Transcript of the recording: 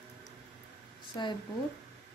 Сайбур.